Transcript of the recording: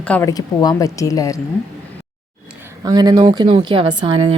അവിടേക്ക് പോകാൻ പറ്റിയില്ലായിരുന്നു. അങ്ങനെ നോക്കി നോക്കി അവസാനം.